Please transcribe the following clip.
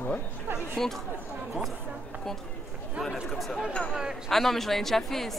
Ouais. Contre. Contre? Contre. Plus net comme ça. Ah non, mais j'en ai déjà fait.